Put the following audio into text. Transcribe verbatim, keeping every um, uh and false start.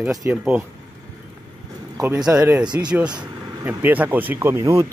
Tengas tiempo, comienza a hacer ejercicios, empieza con cinco minutos.